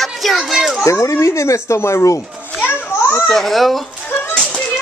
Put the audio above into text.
Up your room. Then what do you mean they messed up my room? What the hell?